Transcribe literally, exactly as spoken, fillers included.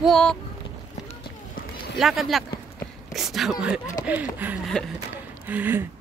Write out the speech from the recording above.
Walk. Lakad, lakad. Stop.